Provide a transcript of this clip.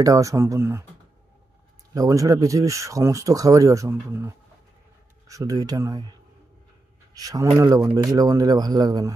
এটা অসম্পূর্ণ। লবণ ছাড়া পৃথিবীর সমস্ত খাবারই অসম্পূর্ণ, শুধু এটা নয়। সামান্য লবণ, বেশি লবণ দিলে ভালো লাগবে না।